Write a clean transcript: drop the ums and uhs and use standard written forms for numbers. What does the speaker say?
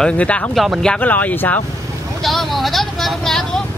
Rồi người ta không cho mình ra cái lo gì sao? Không cho mà hồi đó nó lên la tôi.